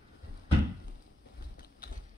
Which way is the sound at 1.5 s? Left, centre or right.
Left.